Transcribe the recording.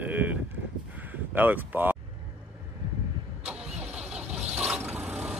Dude, that looks bomb.